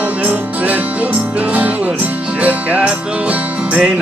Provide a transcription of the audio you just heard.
Dappertutto ricercato.